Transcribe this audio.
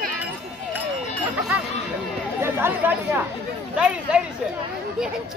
சரக்கு காட்டுங்க. Side side.